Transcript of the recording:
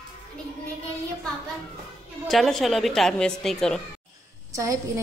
खरीदने के लिए पापा। चलो चलो, अभी टाइम वेस्ट नहीं करो। चाय पीने।